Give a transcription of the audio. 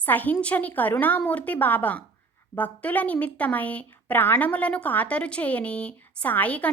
సహించని కరుణామూర్తి బాబా. భక్తుల నిమిత్తమై ప్రాణములను ఖాతరు చేయని సాయి.